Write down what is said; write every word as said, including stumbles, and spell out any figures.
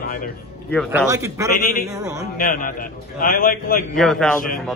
Either. You have a thousand. I like it better than the Neuron. No, not that. I like like You have a thousand from